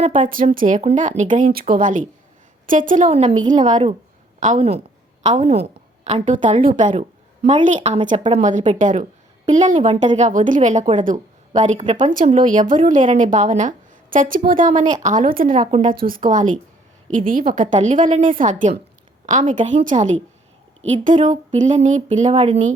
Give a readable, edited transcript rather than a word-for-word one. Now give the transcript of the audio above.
అవమానపరచడం చేయకుండా నిగ్రహించుకోవాలి. చర్చలో ఉన్న మిగిలిన వారు అవును అవును అంటూ తలలూపారు. మళ్ళీ ఆమె చెప్పడం మొదలుపెట్టారు. పిల్లల్ని ఒంటరిగా వదిలి వెళ్ళకూడదు. వారికి ప్రపంచంలో ఎవ్వరూ లేరనే భావన, చచ్చిపోదామనే ఆలోచన రాకుండా చూసుకోవాలి. ఇది ఒక తల్లి వల్లనే సాధ్యం. ఆమె గ్రహించాలి. ఇద్దరూ పిల్లని పిల్లవాడిని.